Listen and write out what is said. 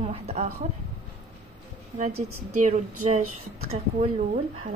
واحد آخر. غادي تديروا الدجاج في الدقيق هو الأول بحال.